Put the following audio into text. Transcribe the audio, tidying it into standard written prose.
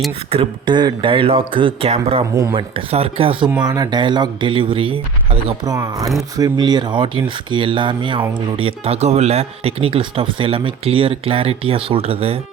Script, dialogue, camera movement, சர்க்காசமான dialogue delivery, அதுக்கப்புறம் unfamiliar ஆடியன்ஸ்க்கு எல்லாமே அவங்களுடைய தகவலை, டெக்னிக்கல் ஸ்டஃப்ஸ் எல்லாமே கிளியர் கிளாரிட்டியாக சொல்கிறது.